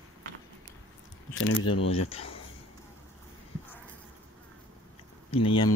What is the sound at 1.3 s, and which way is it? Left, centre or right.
Speech, left.